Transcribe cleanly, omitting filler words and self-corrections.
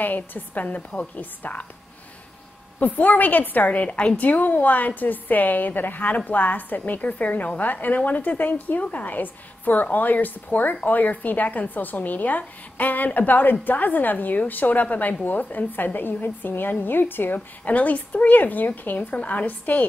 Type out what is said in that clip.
To spend the PokéStop. Before we get started, I do want to say that I had a blast at Maker Faire Nova, and I wanted to thank you guys for all your support, all your feedback on social media, and about a dozen of you showed up at my booth and said that you had seen me on YouTube, and at least 3 of you came from out of state.